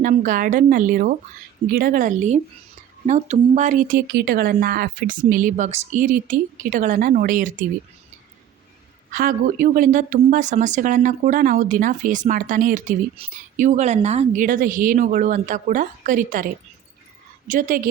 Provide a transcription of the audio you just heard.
ನಮ್ಮ ಗಾರ್ಡನ್ನಲ್ಲಿರೋ ಗಿಡಗಳಲ್ಲಿ ನಾವು ತುಂಬ ರೀತಿಯ ಕೀಟಗಳನ್ನು, ಆಫಿಡ್ಸ್, ಮಿಲಿಬಗ್ಸ್ ಈ ರೀತಿ ಕೀಟಗಳನ್ನು ನೋಡೇ ಇರ್ತೀವಿ. ಹಾಗೂ ಇವುಗಳಿಂದ ತುಂಬ ಸಮಸ್ಯೆಗಳನ್ನು ಕೂಡ ನಾವು ದಿನ ಫೇಸ್ ಮಾಡ್ತಾನೆ ಇರ್ತೀವಿ. ಇವುಗಳನ್ನು ಗಿಡದ ಹೇನುಗಳು ಅಂತ ಕೂಡ ಕರೀತಾರೆ. ಜೊತೆಗೆ.